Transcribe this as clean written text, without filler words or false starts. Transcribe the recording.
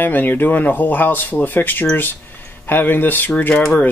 And you're doing a whole house full of fixtures, having this screwdriver